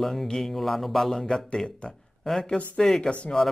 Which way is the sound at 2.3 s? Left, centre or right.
Centre.